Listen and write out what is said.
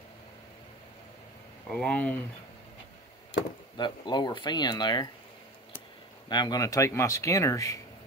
Along that lower fin there. Now I'm going to take my skinners.